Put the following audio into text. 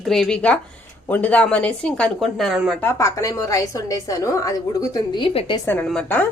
గ్రేవీగా వండుదామనేసి ఇంకా అనుకుంటున్నాను అనమాట. పక్కనేమో రైస్ వండేసాను, అది ఉడుకుతుంది, పెట్టేశాను అనమాట.